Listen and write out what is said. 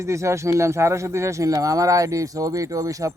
দিছে শুনলাম, 750 দিছে শুনলাম, আমার আইডি ছবি টবি সব।